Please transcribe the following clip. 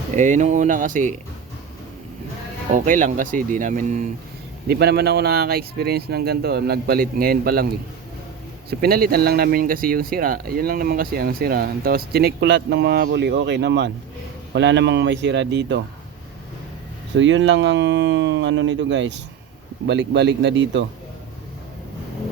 Eh nung una kasi okay lang kasi di pa naman ako nakaka-experience ng ganito. Nagpalit ngayon pa lang eh. So pinalitan lang namin kasi yung sira. Yun lang naman kasi ang sira. Tapos chinek ko lahat ng mga pulley, okay naman. Wala namang may sira dito. So yun lang ang ano nito guys. Balik-balik na dito.